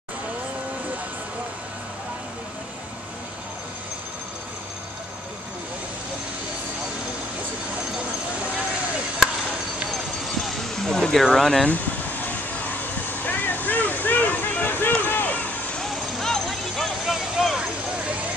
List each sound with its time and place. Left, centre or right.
10.2 s vehicle: centre
11.6 s vehicle: left
15.8 s vehicle: centre
17.0 s vehicle: centre